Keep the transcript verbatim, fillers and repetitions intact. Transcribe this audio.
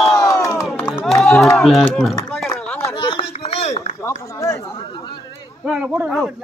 Black.